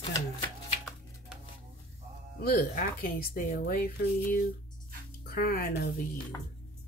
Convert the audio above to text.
Look, I can't stay away from you. Crying over you.